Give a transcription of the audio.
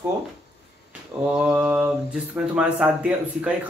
को जिसने तुम्हारा साथ दिया उसी का एक।